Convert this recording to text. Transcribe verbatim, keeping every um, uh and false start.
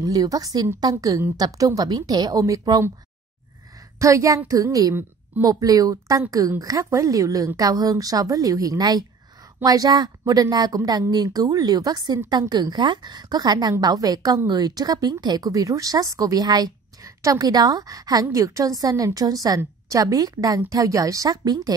Liều vaccine tăng cường tập trung vào biến thể Omicron. Thời gian thử nghiệm một liều tăng cường khác với liều lượng cao hơn so với liều hiện nay. Ngoài ra, Moderna cũng đang nghiên cứu liều vaccine tăng cường khác có khả năng bảo vệ con người trước các biến thể của virus SARS-xê o vê hai. Trong khi đó, hãng dược Johnson and Johnson cho biết đang theo dõi sát biến thể.